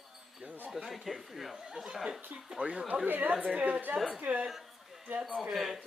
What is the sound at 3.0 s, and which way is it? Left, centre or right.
Speech, right.